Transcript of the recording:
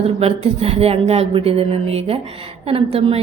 ಬರ್ತಿರ್ತಾರೆ, ಹಂಗಾಗ್ಬಿಟ್ಟಿದೆ ನನಗೀಗ. ನಮ್ಮ ತಮ್ಮ.